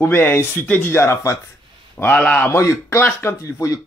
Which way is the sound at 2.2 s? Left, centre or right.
Centre.